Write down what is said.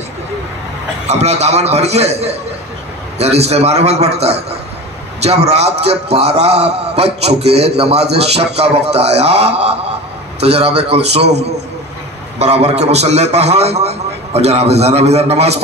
अपना दामन भरिए, यानी इसके बारे में बढ़ता है। जब रात के 12 बज चुके, नमाज शब का वक्त आया, तो जनाब कुलसूम बराबर के मुसल्ले पर हैं और जनाब ज़ैनब इधर नमाज।